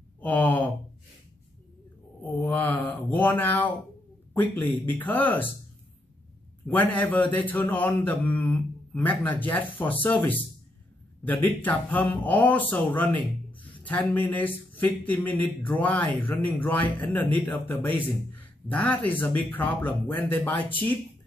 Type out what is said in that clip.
or worn out quickly, because whenever they turn on the MagnaJet for service, the discharge pump also running 10 minutes, 50 minutes dry, running dry underneath of the basin. That is a big problem when they buy cheap.